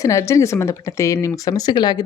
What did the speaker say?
ಅರ್ಜನಿಗೆ ಸಂಬಂಧಪಟ್ಟಂತೆ ಏನು ನಿಮ್ಗೆ ಸಮಸ್ಯೆಗಳಾಗಿದೆ.